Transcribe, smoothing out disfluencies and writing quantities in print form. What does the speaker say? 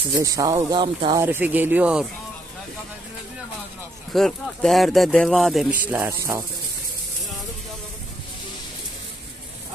Size şalgam tarifi geliyor. 40 derde deva demişler şalgam.